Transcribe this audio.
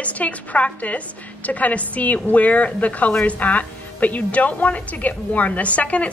This takes practice to kind of see where the color's at, but you don't want it to get warm. The second it